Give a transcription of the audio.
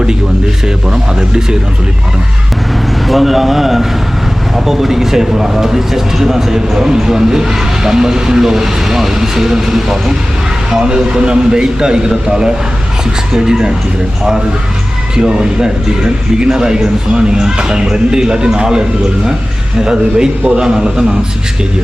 பாடிக்கு வந்து செய்ய போகிறோம். அதை எப்படி செய்கிறோம்னு சொல்லி பாருங்கள். இப்போ வந்து நாங்கள் அப்பர் பாடிக்கு செய்ய போகிறோம். அதாவது செஸ்ட்டுக்கு தான் செய்ய போகிறோம். இது வந்து dumbbell full over சொல்லுவோம். அது எப்படி செய்கிறோன்னு சொல்லி பார்ப்போம். நான் வந்து கொஞ்சம் வெயிட்டாக இருக்கிறதால 6 kg தான் எடுத்துக்கிறேன். 6 கிலோ வந்து தான் எடுத்துக்கிறேன். பிகினர் ஆகிக்கிறேன்னு சொன்னால் நீங்கள் கட்டாயம் 2 இல்லாட்டி 4 எடுத்துக்கொள்ளுங்க. எனக்கு அது வெயிட் போதானால தான் நான் 6 kg.